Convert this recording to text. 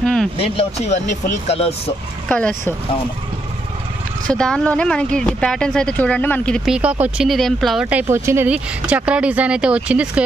దీంట్లో వచ్చి ఇవన్నీ full colours. Colours. అవును. సో దానిలోనే మనకి ప్యాటర్న్స్ అయితే చూడండి. మనకి ఇది పీకాక్ వచ్చింది, ఇదేం ఫ్లవర్ టైప్ వచ్చింది, ఇది చక్ర డిజైన్ అయితే వచ్చింది. స్క్వేర్.